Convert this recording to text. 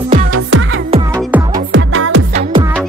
Balança a nave, balança, balança a nave.